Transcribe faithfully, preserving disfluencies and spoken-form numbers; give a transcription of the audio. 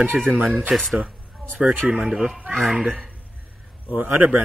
Branch is in Manchester, Spur Tree, Mandeville, and our other branch.